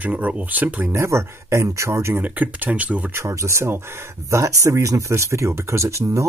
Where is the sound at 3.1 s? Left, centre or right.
Right.